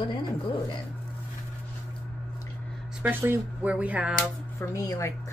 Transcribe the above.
It in and glue it in. Especially where we have, for me, like